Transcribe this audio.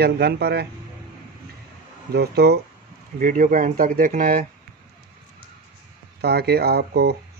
Gun पर है। दोस्तों, वीडियो को एंड तक देखना है ताकि आपको।